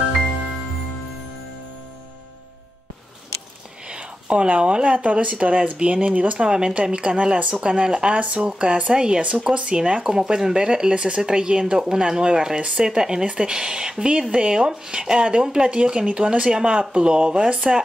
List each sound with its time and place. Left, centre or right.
3.9 s a sound: right
4.5 s speech: right
8.1 s speech: right